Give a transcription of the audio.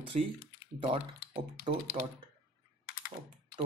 3.opto.